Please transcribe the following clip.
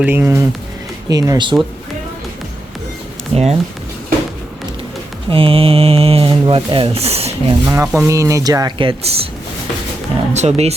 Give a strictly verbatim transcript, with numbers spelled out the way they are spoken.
Huling inner suit. Yan. And what else? Yan, mga Komine jackets. Yan. So,